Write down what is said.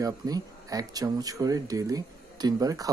আপনি 1 চামচ করে ডেলি 3 বার।